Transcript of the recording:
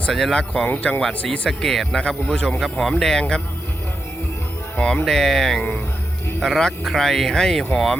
สัญลักษณ์ของจังหวัดศรีสะเกษนะครับคุณผู้ชมครับหอมแดงครับ หอมแดง รักใครให้หอม